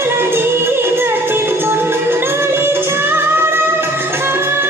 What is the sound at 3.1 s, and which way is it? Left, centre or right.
Music, right.